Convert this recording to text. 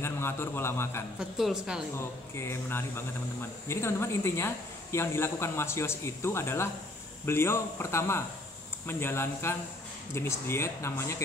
Dengan mengatur pola makan. Betul sekali. Oke, menarik banget teman-teman. Jadi teman-teman, intinya yang dilakukan Mas Yos itu adalah beliau pertama menjalankan jenis diet namanya.